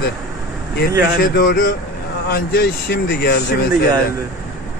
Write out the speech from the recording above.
70'e Yani. doğru anca şimdi geldi Şimdi mesela. geldi.